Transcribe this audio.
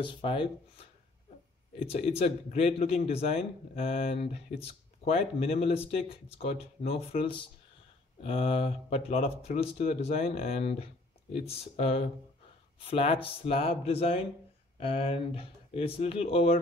X5. It's a great looking design, and it's quite minimalistic. It's got no frills, but a lot of thrills to the design, and it's a flat slab design, and it's a little over